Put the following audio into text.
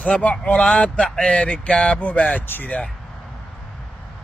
Raba colaadda Ceerigaabo baa jira.